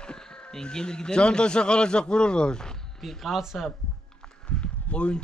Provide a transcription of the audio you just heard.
Ben gelir giderim de Candaşa kalacak buralar. Bir kalsa oyun.